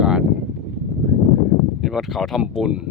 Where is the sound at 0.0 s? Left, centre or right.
Centre.